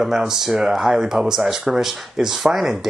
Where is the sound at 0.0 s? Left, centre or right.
Centre.